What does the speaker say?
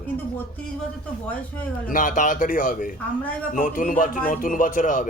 কিন্তু 32 বছর তো বয়স হয়ে গেল। না, তাড়াতাড়ি হবে। আমরাই বা নতুন বছর, নতুন বছরে হবে।